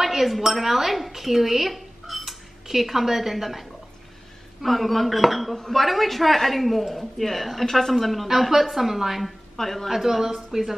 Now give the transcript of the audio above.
One is watermelon, kiwi, cucumber, then the mango. Mango, mango, mango. Why don't we try adding more? Yeah, and try some lemon on that. I'll put some lime. Oh, yeah, lime. I'll do a little squeeze of